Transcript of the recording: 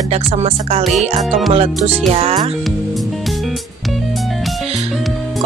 Meledak sama sekali atau meletus ya.